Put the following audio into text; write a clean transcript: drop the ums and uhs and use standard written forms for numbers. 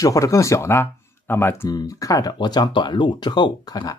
或者更小呢？那么你看着我将短路之后看看。